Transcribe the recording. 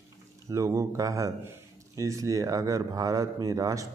लोगों का है। इसलिए अगर भारत में राष्ट्र।